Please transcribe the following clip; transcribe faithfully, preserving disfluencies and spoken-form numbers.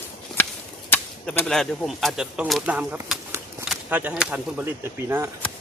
แต่ไม่เป็นไรเดี๋ยวผมอาจจะต้องรดน้ำครับ ถ้าจะให้ทันผลผลิตในปีหน้า